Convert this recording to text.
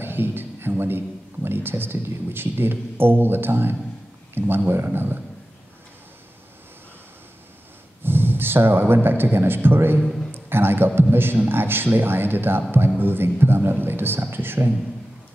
Heat and when he tested you, which he did all the time, in one way or another. So I went back to Ganeshpuri and I got permission. Actually, I ended up by moving permanently to Saptashringi.